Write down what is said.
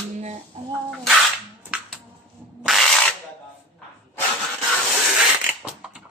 Na araw.